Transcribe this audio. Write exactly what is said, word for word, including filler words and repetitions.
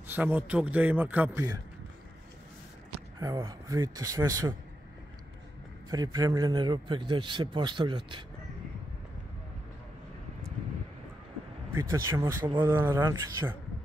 Samo tu gde ima kapije. Evo, vidite, sve su pripremljene rupe gde će se postavljati. Pitaćemo Slobodana Rančića.